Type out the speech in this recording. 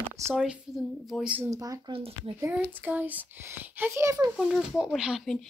Sorry for the voices in the background, that's my parents, guys. Have you ever wondered what would happen